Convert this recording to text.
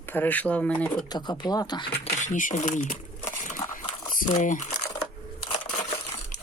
Перейшла в мене тут така плата, точніше дві. Це.